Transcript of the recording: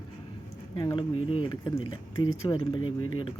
ഞങ്ങൾ വീഡിയോ എടുക്കുന്നില്ല. തിരിച്ച് വരുമ്പോഴേ വീഡിയോ എടുക്കും.